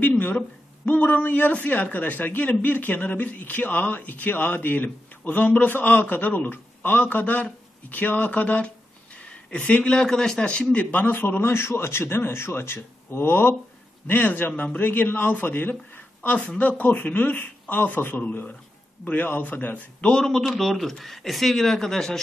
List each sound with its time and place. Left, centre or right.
0.0 s a sound: left
0.8 s speech: left
20.2 s speech: centre